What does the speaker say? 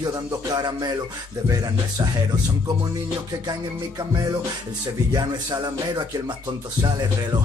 Dando caramelo, de veras no exagero, son como niños que caen en mi camelo. El sevillano es salamero, aquí el más tonto sale reloj.